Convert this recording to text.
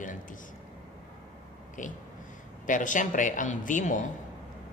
Ng T. Okay? Pero syempre, ang V mo,